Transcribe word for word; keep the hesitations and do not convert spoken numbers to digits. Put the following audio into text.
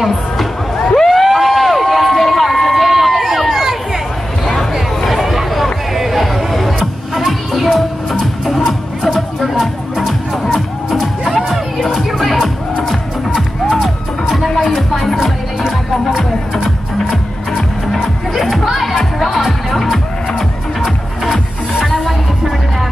Dance. Dance really hard. So Daniel, Amy, and I need you to look to your left. And I need you to look to your right. And I want you to find somebody that you might go home with. Because it's Pride after all, you know? And I want you to turn to them.